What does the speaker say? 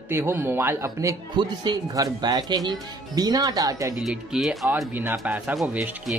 हो मोबाइल अपने खुद से घर बैठे ही बिना डाटा डिलीट किए और बिना पैसा को वेस्ट किए।